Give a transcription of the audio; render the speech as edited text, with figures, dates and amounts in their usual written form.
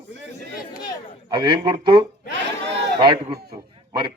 అదేం గుర్తు? బ్యాట్ గుర్తు. మరి.